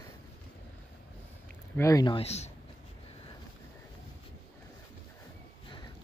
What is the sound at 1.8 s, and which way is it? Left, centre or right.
Speech, centre.